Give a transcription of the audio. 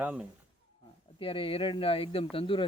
અત્યારે એરંડા એકદમ તંદુરસ્ત.